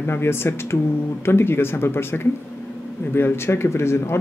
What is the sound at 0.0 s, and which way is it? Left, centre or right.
Speech, left.